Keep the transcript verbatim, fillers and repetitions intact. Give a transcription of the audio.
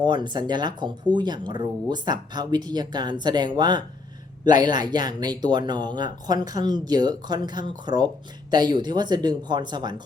สัญลักษณ์ของผู้อย่างรู้สัพพวิทยาการแสดงว่า หลาย ๆ อย่างในตัวน้องอ่ะค่อนข้างเยอะค่อนข้างครบ แต่อยู่ที่ว่าจะดึงพรสวรรค์